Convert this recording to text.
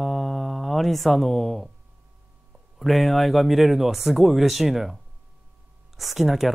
アリサの恋愛が見れるのはすごい嬉しいのよ。好きなキャラ。